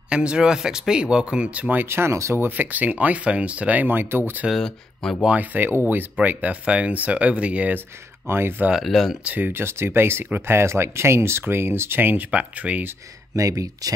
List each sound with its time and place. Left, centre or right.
0.1 s speech: centre
1.9 s speech: right
2.4 s speech: right
4.5 s speech: centre
5.2 s speech: right
8.3 s speech: right
8.7 s speech: centre
9.2 s speech: right
9.5 s speech: right
12.3 s speech: centre
13.3 s speech: right